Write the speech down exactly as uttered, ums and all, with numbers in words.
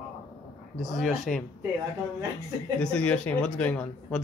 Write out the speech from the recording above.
This is your shame. ってわかんない。 This is your shame. What's going on? What's